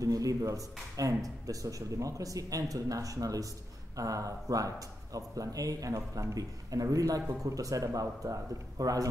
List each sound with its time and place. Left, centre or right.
0.0 s speech: right